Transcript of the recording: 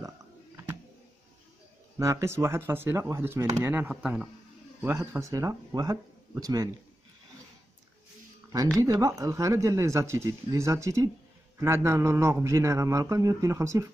ناقص 1.81، يعني غنحطها هنا 1.81. غنجي دابا الخانة ديال les altitudes. Les altitudes حنا عندنا la norme générale marocaine 152.